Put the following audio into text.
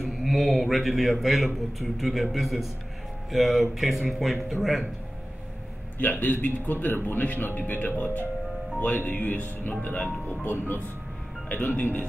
More readily available to do their business. Case in point, the rand. Yeah, there's been considerable national debate about why the US, not the rand or bond notes. I don't think there's